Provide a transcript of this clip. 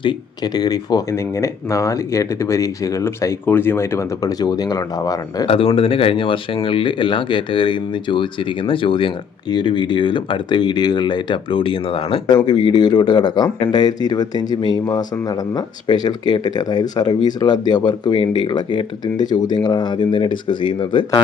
3, category 4 എന്നിങ്ങനെ നാല് കേട്ടറ്റ് പരീക്ഷകളിലും സൈക്കോളജിയുമായിട്ട് ബന്ധപ്പെട്ട ചോദ്യങ്ങൾ ഉണ്ടാവാറുണ്ട്. അതുകൊണ്ട് തന്നെ കഴിഞ്ഞ വർഷങ്ങളിൽ എല്ലാ കാറ്റഗറിയിൽ നിന്നും ചോദിച്ചിരിക്കുന്ന ചോദ്യങ്ങൾ ഈ ഒരു വീഡിയോയിലും അടുത്ത വീഡിയോകളിലായിട്ട് അപ്ലോഡ് ചെയ്യുന്നതാണ്. നമുക്ക് വീഡിയോയിലോട്ട് കടക്കാം. 2025 മെയ് മാസം നടന്ന സ്പെഷ്യൽ കേട്ടറ്റ്, അതായത് സർവീസിലുള്ള അധ്യാപകർക്ക് വേണ്ടിയുള്ള കേട്ടറ്റിന്റെ ചോദ്യങ്ങളാണ് ആദ്യം തന്നെ ഡിസ്കസ് ചെയ്യുന്നത്.